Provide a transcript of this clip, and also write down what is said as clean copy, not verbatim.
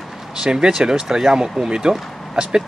Se invece lo estraiamo umido, aspettiamo.